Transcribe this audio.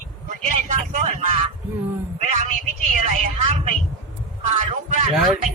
คนใหญ่สั่งสอนมา เวลามีพิธีอะไรห้ามไป พาลูกหลาน แล้ว ห้ามไป